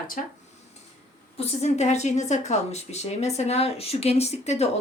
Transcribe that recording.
Parça. Bu sizin tercihinize kalmış bir şey. Mesela şu genişlikte de.